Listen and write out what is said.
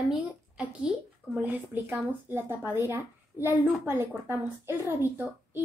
También aquí, como les explicamos, la tapadera, la lupa le cortamos el rabito y